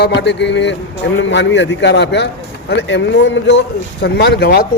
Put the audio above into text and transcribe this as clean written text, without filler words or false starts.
માટે કરીને એમને માનવી અધિકાર આપ્યા અને એમનું જો સન્માન ગવાતું.